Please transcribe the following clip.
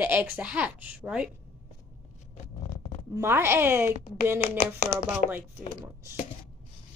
The eggs to hatch, right? My egg been in there for about like 3 months.